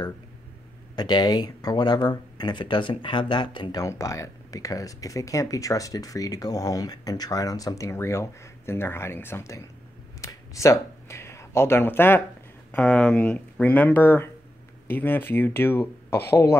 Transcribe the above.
a day or whatever, and if it doesn't have that, then don't buy it, because if it can't be trusted for you to go home and try it on something real, then they're hiding something. So, all done with that. Remember, even if you do a whole lot